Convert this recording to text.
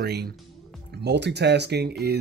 Multitasking is